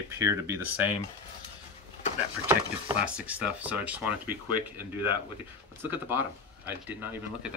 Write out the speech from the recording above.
Appear to be the same. That protective plastic stuff. So I just wanted to be quick and do that with you. Let's look at the bottom. I did not even look at that.